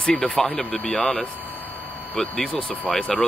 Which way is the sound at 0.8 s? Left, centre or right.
Left.